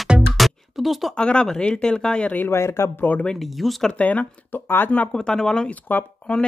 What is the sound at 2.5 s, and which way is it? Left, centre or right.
Speech, left.